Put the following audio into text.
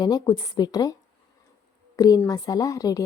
ಕುದಿಸ್ಬಿಟ್ರೆ green masala ready.